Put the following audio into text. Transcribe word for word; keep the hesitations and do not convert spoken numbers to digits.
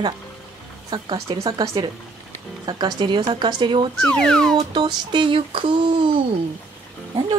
ら、サッカーしてる、サッカーしてる。サッカーしてるよ、サッカーしてるよ。落ちる、落としてゆく。なんで。